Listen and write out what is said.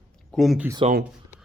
Gumki są.